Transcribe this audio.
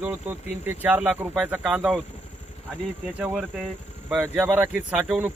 तो 3 ते 4 लाख रुपयाचा कांदा होतो आणि त्याच्यावर ते ज्या बराखीत साठवणूक.